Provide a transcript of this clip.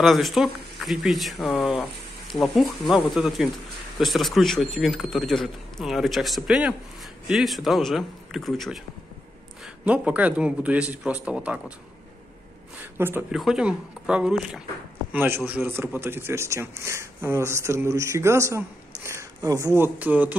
Разве что крепить лопух на вот этот винт. То есть раскручивать винт, который держит рычаг сцепления, и сюда уже прикручивать. Но пока, я думаю, буду ездить просто вот так вот. Ну что, переходим к правой ручке. Начал уже разрабатывать отверстие со стороны ручки газа. Вот тут.